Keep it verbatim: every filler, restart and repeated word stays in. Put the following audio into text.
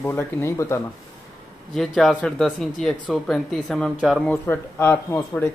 बोला कि नहीं बताना। ये चार सेट दस इंची एक सौ पैंतीस एम एम चार मोसफेट, आठ मोसफेट।